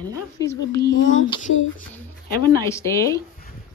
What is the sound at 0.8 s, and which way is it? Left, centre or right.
Speech, left.